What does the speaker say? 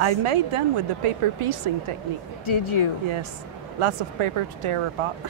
I made them with the paper piecing technique. Did you? Yes. Lots of paper to tear apart.